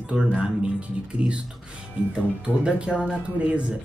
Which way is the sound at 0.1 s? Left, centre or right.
Right.